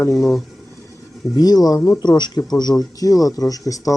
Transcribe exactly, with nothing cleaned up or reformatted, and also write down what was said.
Біла, ну, трошки пожовтіла, трошки стала.